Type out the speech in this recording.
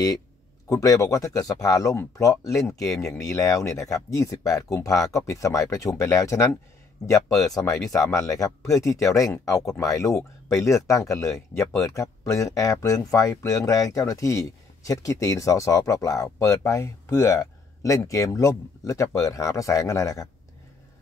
คุณเปรบอกว่าถ้าเกิดสภาล่มเพราะเล่นเกมอย่างนี้แล้วเนี่ยนะครับ28 กุมภาก็ปิดสมัยประชุมไปแล้วฉะนั้นอย่าเปิดสมัยวิสามัญเลยครับเพื่อที่จะเร่งเอากฎหมายลูกไปเลือกตั้งกันเลยอย่าเปิดครับเปลืองแอร์เปลืองไฟเปลืองแรงเจ้าหน้าที่เช็ดขี้ตีนสสเปล่าๆเปิดไปเพื่อเล่นเกมล่มแล้วจะเปิดหาพระแสงอะไรล่ะครับ